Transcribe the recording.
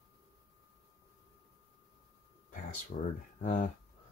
Password.